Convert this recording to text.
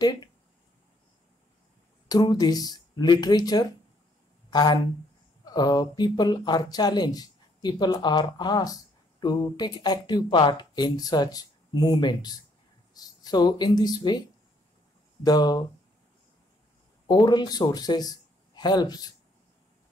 Through this literature, and people are challenged, people are asked to take active part in such movements. So in this way, the oral sources helps.